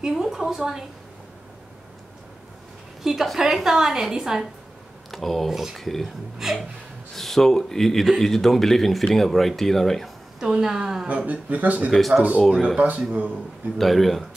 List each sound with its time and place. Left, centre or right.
0.0 s a woman's voice: centre
3.0 s a woman's voice: centre
5.1 s a man's voice: centre
5.9 s a man's voice: centre
6.3 s a woman's voice: centre
7.2 s a man's voice: centre
10.4 s a woman's voice: centre
11.1 s speech: right
11.9 s a man's voice: centre
12.7 s speech: right
13.7 s a man's voice: centre